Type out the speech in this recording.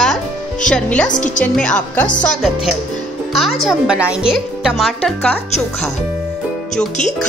शर्मिला's kitchen में आपका स्वागत है। आज हम बनाएंगे टमाटर का चोखा, जो कि।